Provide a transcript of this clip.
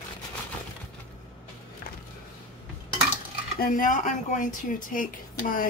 And now I'm going to take my